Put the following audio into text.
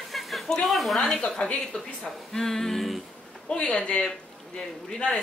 포경을 못 하니까 가격이 또 비싸고. 고기가 이제 우리나라에.